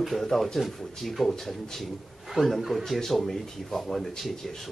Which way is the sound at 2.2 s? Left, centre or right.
Centre.